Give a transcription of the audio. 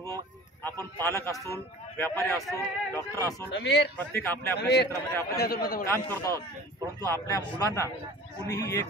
आपण पालक असो, व्यापारी असो, डॉक्टर असो, प्रत्येक आपल्या आपल्या क्षेत्रामध्ये आपण काम करत आहोत, परंतु आपल्या मुलांना कुणीही एक.